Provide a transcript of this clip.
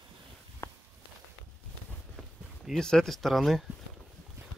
И с этой стороны.